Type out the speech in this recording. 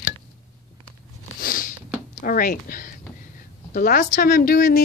All right. The last time I'm doing